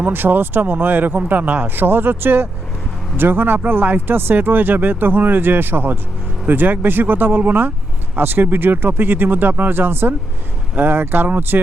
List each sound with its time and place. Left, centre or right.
0.0 s speech: right